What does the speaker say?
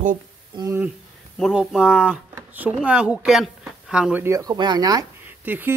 Một hộp súng Huken, hàng nội địa không phải hàng nhái. Thì khi